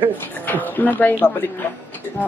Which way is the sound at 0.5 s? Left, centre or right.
Left.